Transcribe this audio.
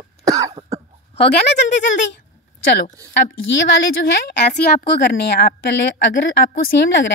हो गया ना जल्दी जल्दी। चलो अब ये वाले जो हैं ऐसे ही आपको करने हैं। आप पहले अगर आपको सेम लग रहा है।